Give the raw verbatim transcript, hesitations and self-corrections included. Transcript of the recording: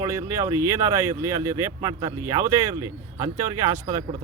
ಇರಲಿ, ಅವ್ರು ಏನಾರ ಇರಲಿ, ಅಲ್ಲಿ ರೇಪ್ ಮಾಡ್ತಾ ಇರಲಿ, ಯಾವುದೇ ಇರಲಿ, ಅಂಥವ್ರಿಗೆ ಆಸ್ಪದ ಕೊಡ್ತಾರೆ.